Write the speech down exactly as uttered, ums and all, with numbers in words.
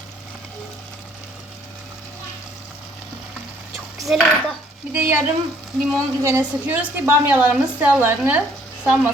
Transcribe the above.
Çok güzel oldu. Bir de yarım limon üzerine sıkıyoruz ki bamyalarımız yağlarını salmasın.